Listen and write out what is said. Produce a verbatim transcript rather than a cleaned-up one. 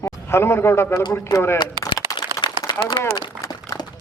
ಹನುಮನಗೌಡ ಬೆಳಗುರ್ಕಿ ಅವರೇ ಹಾಗೂ.